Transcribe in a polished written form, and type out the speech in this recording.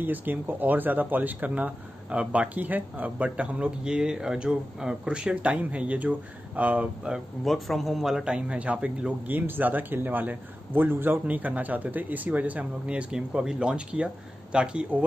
इस गेम को और ज़्यादा पॉलिश करना बाकी है, बट हम लोग ये जो क्रुशियल टाइम है, ये जो work from home वाला टाइम है जहाँ पे लोग गेम्स ज़्यादा खेलने वाले हैं, वो लूज़ आउट नहीं करना चाहते थे। इसी वजह से हम लोग ने इस गेम को अभी लॉन्च किया ताकि ओवर।